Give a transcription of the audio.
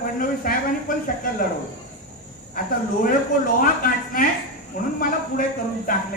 फडणवीस साहेबांनी पण शकल लढवली. आता लोहे को लोहा काटना है म्हणून मला पुढे करून टाकलं.